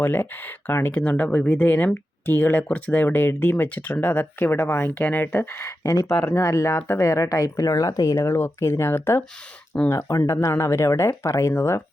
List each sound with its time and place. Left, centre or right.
0.0 s speech: left
0.9 s speech: centre
7.0 s speech: left